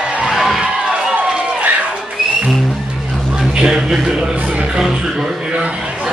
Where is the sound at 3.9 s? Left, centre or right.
Right.